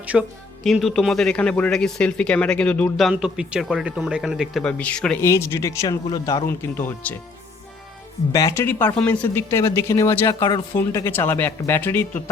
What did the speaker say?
কিন্তু তোমাদের এখানে বলে রাখি, সেলফি ক্যামেরা কিন্তু দুর্দান্ত পিকচার কোয়ালিটি তোমরা এখানে দেখতে পাবে, বিশেষ করে এজ ডিটেকশনগুলো দারুণ কিন্তু হচ্ছে। ব্যাটারি পারফরমেন্সের দিকটা এবার দেখে নেওয়া যাক, কারণ ফোনটাকে চালাবে একটা ব্যাটারি, তো।